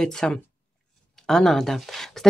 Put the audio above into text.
А надо. Кстати,